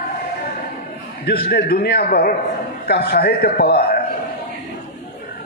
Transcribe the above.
जिसने दुनिया भर का साहित्य पढ़ा है।